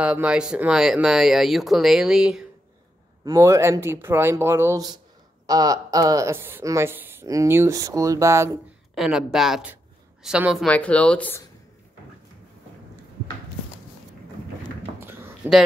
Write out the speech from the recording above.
My ukulele, more empty Prime bottles, my new school bag, and a bat. Some of my clothes. Then.